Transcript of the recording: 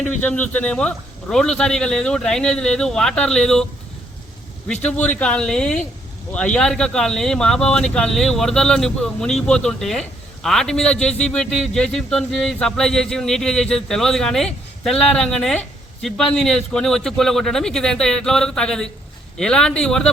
విషయం చూస్తేనేమో రోడ్లు సరిగా లేదు, డ్రైనేజ్ లేదు, వాటర్ లేదు. విష్ణుపూరి కాలనీ, అయ్యారిక కాలనీ, మహాభవాని కాలనీ వరదల్లో మునిగిపోతుంటే వాటి మీద జేసీబీ పెట్టి జేసీబీతో సప్లై చేసి నీట్గా చేసేది తెలియదు. కానీ తెల్లారంగానే సిబ్బందిని వేసుకొని వచ్చి కూలగొట్టడం మీకు ఇది ఎట్ల వరకు తగది. ఎలాంటి వరద.